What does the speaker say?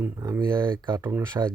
আমি এই কার্টুনের সাহায্যে।